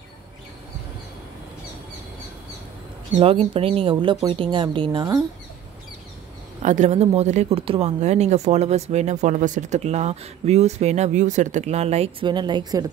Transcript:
Login பண்ணி நீங்கள் உள்ளே போயிட்டீங்க அப்படின்னா அதில் வந்து முதலே கொடுத்துருவாங்க. நீங்கள் ஃபாலோவர்ஸ் வேணால் ஃபாலோவர்ஸ் எடுத்துக்கலாம், வியூஸ் வேணால் வியூஸ் எடுத்துக்கலாம், லைக்ஸ் வேணால் லைக்ஸ்.